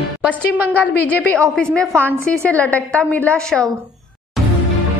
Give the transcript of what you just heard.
पश्चिम Bengal BJP office में फांसी से लटकता मिला शव।